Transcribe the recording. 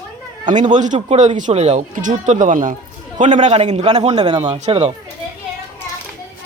আমি কিন্তু বলছি চুপ করে ওদিকে চলে যাও, কিছু উত্তর দেবার না। ফোন নেবে না কানে, কিন্তু কানে ফোন নেবে না মা, ছেড়ে দাও।